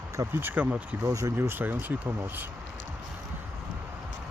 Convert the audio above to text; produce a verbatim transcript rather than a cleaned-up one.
Kapliczka Matki Bożej Nieustającej Pomocy.